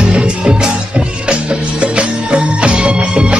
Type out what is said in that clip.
(no speech)